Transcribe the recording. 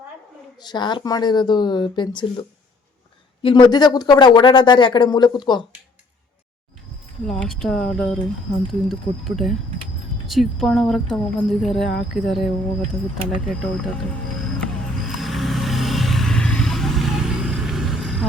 Sharp ಮಾಡಿರೋದು ಪೆನ್ಸಿಲ್ದು. ಇಲ್ಲಿ ಮಧ್ಯದಾಗ ಕೂತ್ಕೊಬೇಡ, ಓಡಾಡೋ ದಾರಿ ಆ ಕಡೆ ಮೂಲೆ ಕೂತ್ಕೋ. ಲಾಸ್ಟ್ ಆರ್ಡರು ಅಂತೂ ಇಂದು ಕೊಟ್ಬಿಟ್ಟೆ. ಚಿಕ್ಕಬಾಣವರೆಗೆ ತೊಗೊಬಂದಿದ್ದಾರೆ, ಹಾಕಿದ್ದಾರೆ. ಹೋಗೋದಾಗಿ ತಲೆ ಕೆಟ್ಟೋಯ್ತದು.